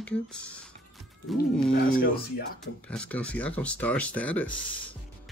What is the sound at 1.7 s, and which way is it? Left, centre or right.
Speech, left.